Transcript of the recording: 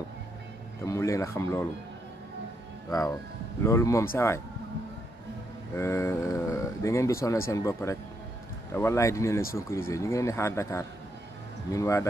Te mu leen a xam loolu. Waaw, loolu moom saa waay da ngeen di sonal seen bopp rek, te wallaay dina leen sonkoriser. Ñu ngi leen di xaar Dakar, ñun waa.